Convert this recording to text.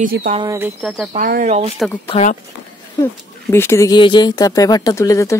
পাননে দেখতে পাচ্ছি, আর পাননের অবস্থা খুব খারাপ, বৃষ্টিতে কি হয়েছে। তার পেপারটা তুলে দিত।